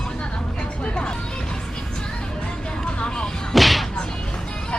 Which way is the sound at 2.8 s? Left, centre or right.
Left.